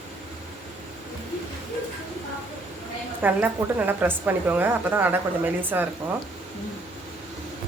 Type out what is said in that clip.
நல்லா போட்டு நல்லா ப்ரெஸ் பண்ணிக்கோங்க. அப்போ தான் அடை கொஞ்சம் மெலிசாக இருக்கும்.